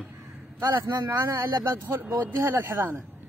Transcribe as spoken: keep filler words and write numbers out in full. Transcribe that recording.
قالت ما معانا الا بدخل بوديها للحضانه.